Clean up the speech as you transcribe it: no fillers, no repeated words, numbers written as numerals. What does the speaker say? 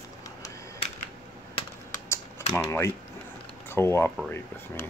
Come on, light. Cooperate with me.